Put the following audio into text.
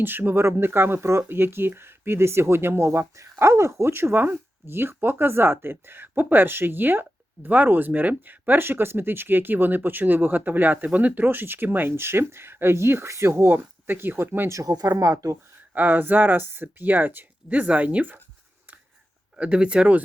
Іншими виробниками, про які піде сьогодні мова, але хочу вам їх показати. По-перше, є два розміри. Перші косметички, які вони почали виготовляти, вони трошечки менші. Їх всього таких от меншого формату зараз 5 дизайнів. Дивіться, розмір.